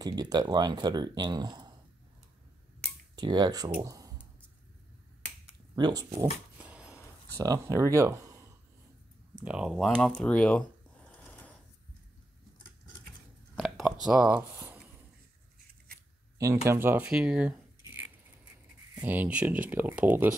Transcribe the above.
Could get that line cutter in to your actual reel spool. So there we go. Got all the line off the reel. That pops off. In comes off here. And you should just be able to pull this.